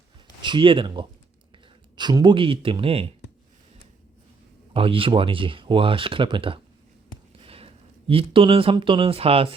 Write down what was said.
주의해야 되는 거. 중복이기 때문에 아, 25 아니지. 와, 씨, 큰일 날 뻔했다. 2 또는 3 또는 4.